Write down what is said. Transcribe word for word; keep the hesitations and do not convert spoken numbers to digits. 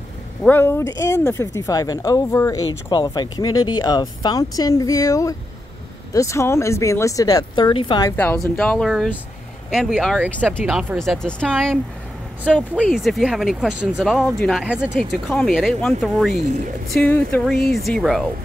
Road in the fifty-five and over age qualified community of Fountainview. This home is being listed at thirty-five thousand dollars and we are accepting offers at this time. So please, if you have any questions at all, do not hesitate to call me at eight one three, two three zero,